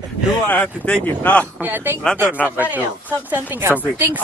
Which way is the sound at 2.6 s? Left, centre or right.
Right.